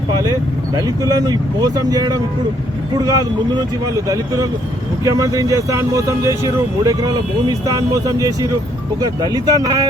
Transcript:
చెప్పాలి. దళితులను మోసం చేయడం ఇప్పుడు కాదు, ముందు నుంచి వాళ్ళు దళితులకు ముఖ్యమంత్రిని చేస్తా అని మోసం చేసిర్రు, 3 ఎకరాల భూమి ఇస్తా అని మోసం చేసిర్రు. ఒక దళిత.